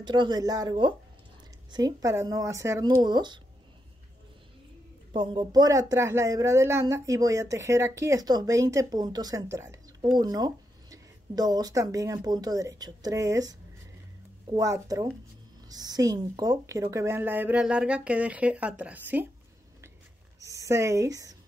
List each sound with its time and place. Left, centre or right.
0.0 s speech: centre
5.1 s speech: centre
20.3 s speech: centre